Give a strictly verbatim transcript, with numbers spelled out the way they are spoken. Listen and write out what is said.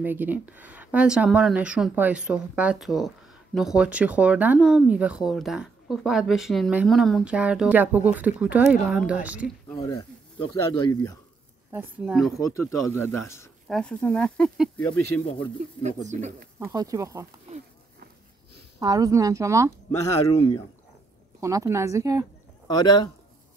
بگیرین. بعدش هم ما رو نشون پای صحبت و نخودچی خوردن و میوه خوردن. گفت باید بشینین، مهمونمون کرد و گپ و گفت کوتاهی با هم داشتیم. آره دختر دایی بیا. دست نه. نخود تازه دست. دستتون نه. بیا بشین بخور نخود بینم. نخود چی بخور؟ هر روز میان شما؟ من هر روز میام. خونتون نزدیکه؟ آره.